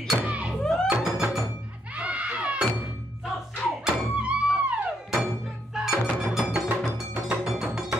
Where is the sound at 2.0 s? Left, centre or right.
Centre.